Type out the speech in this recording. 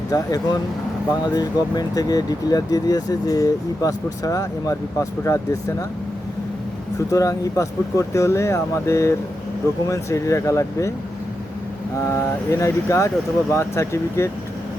যা এখন বাংলাদেশ গভর্নমেন্ট থেকে ডিক্লেয়ার দিয়ে দিয়েছে যে ই পাসপোর্ট ছাড়া এমআরপি পাসপোর্ট আর দিচ্ছে না। সুতরাং ই পাসপোর্ট করতে হলে আমাদের ডকুমেন্টস রেডি রাখা লাগবে, এনআইডি কার্ড অথবা বার্থ সার্টিফিকেট।